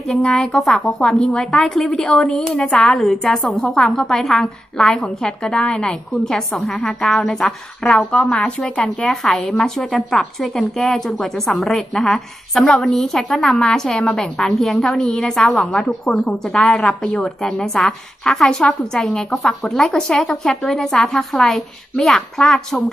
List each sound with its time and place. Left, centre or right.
0.1 s a woman's voice: centre
1.2 s a woman's voice: centre
9.1 s a woman's voice: centre
16.1 s a woman's voice: centre